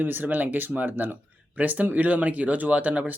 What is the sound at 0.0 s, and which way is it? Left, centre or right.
Speech, right.